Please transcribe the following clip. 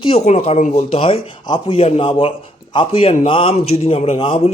দ্বিতীয় কোনো কারণ বলতে হয়, আপুইয়ার নাম যদি আমরা না বলি।